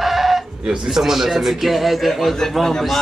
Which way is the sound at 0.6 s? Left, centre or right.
Centre.